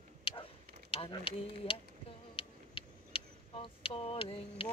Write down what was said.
And the echo of falling.